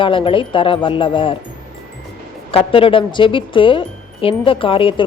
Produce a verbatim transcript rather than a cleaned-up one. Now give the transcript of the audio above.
அடையாளங்களை தர வல்லவர். கர்த்தரிடம் ஜெபித்து எந்த காரியத்திற்கும்.